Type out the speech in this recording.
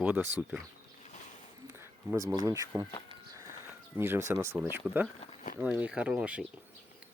Погода супер. Ми з мазунчиком ніжимося на сонечку, да? Ой, мій хороший.